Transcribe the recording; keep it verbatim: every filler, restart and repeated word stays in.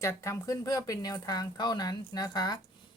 จัดทำขึ้นเพื่อเป็นแนวทางเท่านั้นนะคะ